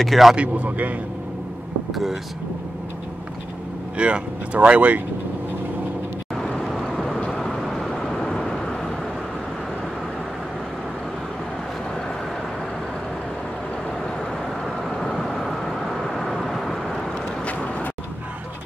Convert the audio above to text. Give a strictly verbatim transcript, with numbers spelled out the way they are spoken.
Take care of our peoples on game. Cause, yeah, it's the right way.